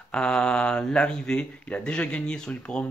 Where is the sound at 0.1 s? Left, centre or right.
Centre.